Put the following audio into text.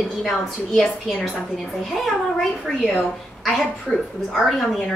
An email to ESPN or something and say, hey, I want to write for you. I had proof. It was already on the internet.